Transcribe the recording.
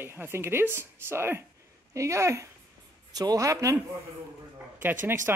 I think it is. So, there you go. It's all happening. Catch you next time.